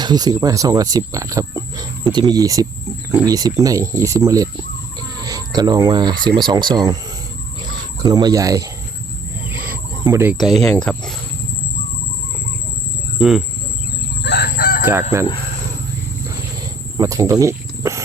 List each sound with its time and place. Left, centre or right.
0.0 s speech: centre
8.0 s speech: centre
9.5 s cricket: centre
10.3 s speech: centre
13.1 s speech: centre
14.3 s chicken: left
17.0 s speech: centre